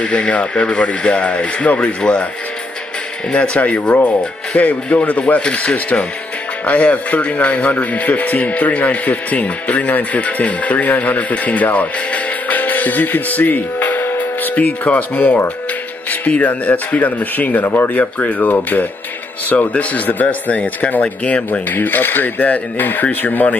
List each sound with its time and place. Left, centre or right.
0.0 s speech: left
3.3 s speech: left
5.4 s speech: left
14.5 s speech: left
18.2 s speech: left
19.7 s speech: left
21.5 s speech: left